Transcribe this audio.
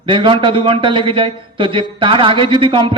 1.5 ঘন্টা 2 ঘন্টা লেগে যায়। তো যে তার আগে যদি কমপ্লেন।